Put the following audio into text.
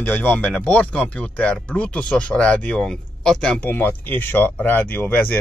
Hogy van benne bordkomputer, bluetoothos rádiónk, a tempomat és a rádió vezér.